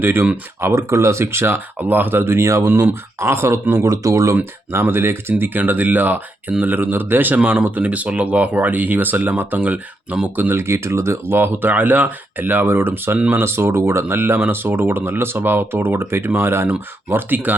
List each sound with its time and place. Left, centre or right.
0.0 s speech: right
0.6 s speech: right
1.8 s speech: right
4.7 s speech: right
5.4 s speech: right
10.5 s speech: right
11.7 s speech: right
13.4 s speech: right